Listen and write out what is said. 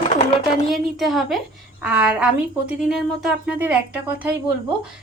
কুমড়োটা নিয়ে নিতে হবে। আর আমি প্রতিদিনের মতো আপনাদের একটা কথাই বলবো।